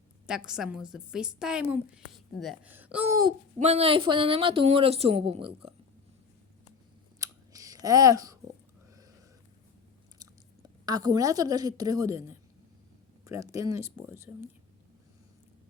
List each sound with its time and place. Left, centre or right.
0.3 s a woman's voice: centre
7.2 s scissors: centre
10.8 s speech: centre